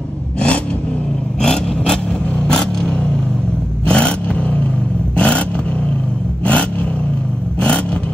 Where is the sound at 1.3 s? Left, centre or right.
Centre.